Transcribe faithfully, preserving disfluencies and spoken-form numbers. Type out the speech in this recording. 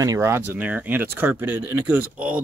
Many rods in there, and it's carpeted, and it goes all